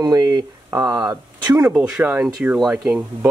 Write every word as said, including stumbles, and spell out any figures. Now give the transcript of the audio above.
Only uh, tunable shine to your liking, but